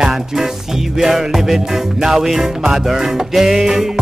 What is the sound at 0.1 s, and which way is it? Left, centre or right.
Music, centre.